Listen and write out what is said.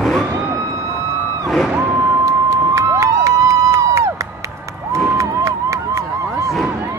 That's awesome.